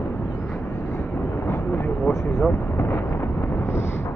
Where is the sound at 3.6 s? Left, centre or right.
Left.